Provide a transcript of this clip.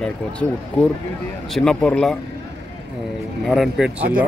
మాట్లాడుకోవచ్చు. ఉట్కూర్, చిన్నపొర్ల, నారాయణపేట జిల్లా.